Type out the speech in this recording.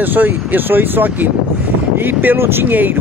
Eu sou isso ou aquilo. E pelo dinheiro.